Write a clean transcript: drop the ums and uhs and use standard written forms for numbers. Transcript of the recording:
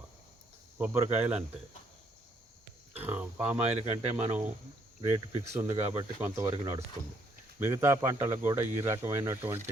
కొబ్బరికాయలు అంతే. పామాయిల్ కంటే మనం రేటు ఫిక్స్ ఉంది కాబట్టి కొంతవరకు నడుస్తుంది. మిగతా పంటలకు కూడా ఈ రకమైనటువంటి.